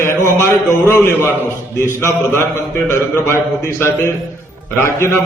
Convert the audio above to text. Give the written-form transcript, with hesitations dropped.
એનું અમારે ગૌરવ લેવાનું છે. દેશના પ્રધાનમંત્રી નરેન્દ્રભાઈ મોદી સાહેબે રાજ્યના